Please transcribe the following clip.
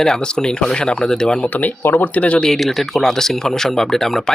Others কোনো information আপনাদের দেওয়ার মতো নেই। পরবর্তীতে যদি এই রিলেটেড কোনো আদার্স ইনফরমেশন বা আপডেট আমরা পাই।